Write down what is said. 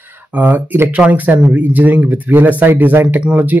Electronics and Engineering with VLSI Design Technology.